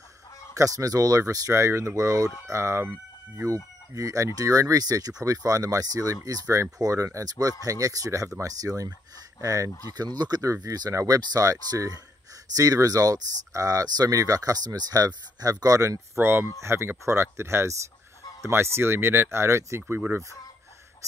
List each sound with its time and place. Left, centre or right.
0.6 s speech: right
16.2 s speech: right